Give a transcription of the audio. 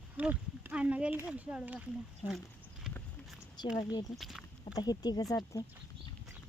हो, अण्णा गेले शाळू. चिवा गेली, आता हे तिघं जाते.